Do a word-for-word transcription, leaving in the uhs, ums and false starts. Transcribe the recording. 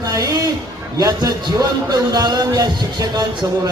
नाही, याचं जिवंत उदाहरण या शिक्षकांसमोर.